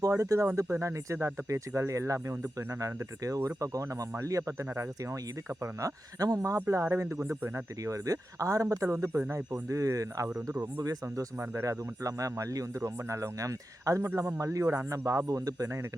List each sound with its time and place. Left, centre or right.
0.0 s speech: right
5.8 s speech: right
6.7 s speech: right
7.9 s speech: right
11.3 s speech: right